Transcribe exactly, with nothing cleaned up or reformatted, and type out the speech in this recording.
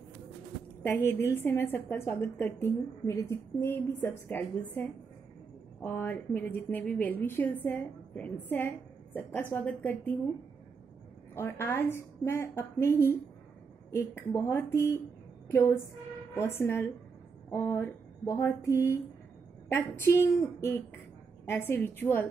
तहे दिल से मैं सबका स्वागत करती हूँ। मेरे जितने भी सब्सक्राइबर्स हैं और मेरे जितने भी वेल विशर्स हैं, फ्रेंड्स हैं, सबका स्वागत करती हूँ। और आज मैं अपने ही एक बहुत ही क्लोज पर्सनल और बहुत ही टचिंग एक ऐसे रिचुअल।